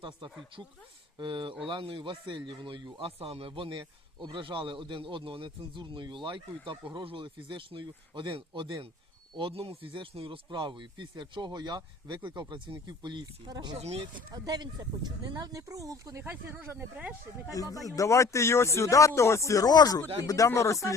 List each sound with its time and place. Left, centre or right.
1.2 s a man's voice: right
16.2 s speech: right
17.5 s a man's voice: left